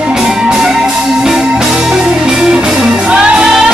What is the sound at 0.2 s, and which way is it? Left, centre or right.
Music, centre.